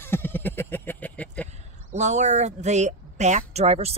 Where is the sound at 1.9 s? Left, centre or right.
Right.